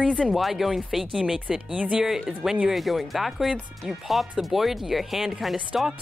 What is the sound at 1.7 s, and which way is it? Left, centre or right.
Speech, right.